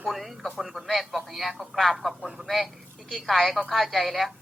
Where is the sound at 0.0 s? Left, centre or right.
Centre.